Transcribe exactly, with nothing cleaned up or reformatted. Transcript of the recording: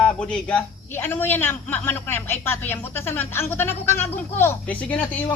Bodega. Di ano mo yan ah, ma- manok na yan, ay pato yan. Butasan man, anggutan ako kang agong ko. Di sige na, tiiwan.